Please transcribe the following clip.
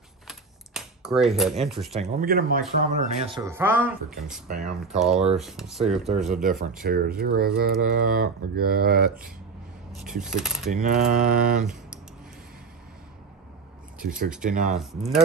Grayhead, interesting. Let me get a micrometer and answer the phone. Freaking spam callers. Let's see if there's a difference here. Zero that out. We got 269. 269. No